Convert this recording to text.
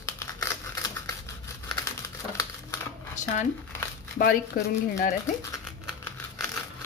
छान बारीक करून घेणार आहे.